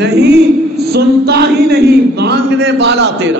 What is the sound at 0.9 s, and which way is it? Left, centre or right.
A man's voice, right.